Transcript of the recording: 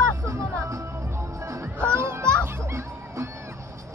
Vaso, mamá. Un vaso.